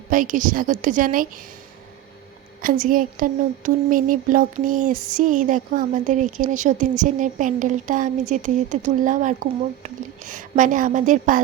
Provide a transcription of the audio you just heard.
সবাইকে স্বাগত জানাই। আজকে একটা নতুন মিনি ব্লগ নিয়ে এসেছি। এই দেখো আমাদের এখানে সতীন সেনের প্যান্ডেলটা আমি যেতে যেতে তুললাম, আর কুমোরটুলি মানে আমাদের।